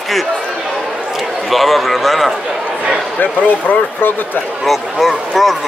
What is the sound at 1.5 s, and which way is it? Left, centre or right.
Speech, centre.